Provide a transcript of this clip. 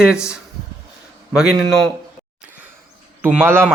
तसेच भगिनींनो, तुम्हाला.